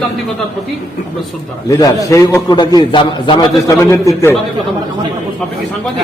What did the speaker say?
গণতান্ত্রিকতার প্রতি আমরা শ্রদ্ধা রাখি। লিডার, সেই ঐক্যটা কি জামায়াত ইসলামের নেতৃত্বে? আপনি কি সাংবাদিক?